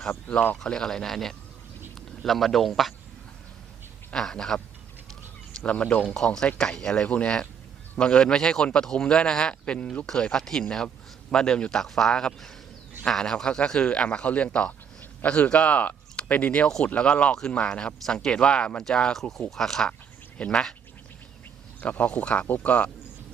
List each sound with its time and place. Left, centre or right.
0.5 s a man's voice: centre
4.1 s speech: centre
5.6 s speech: left
6.1 s speech: centre
21.8 s speech: left
22.4 s speech: left